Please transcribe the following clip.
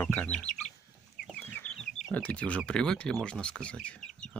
Руками. Вот эти уже привыкли, можно сказать.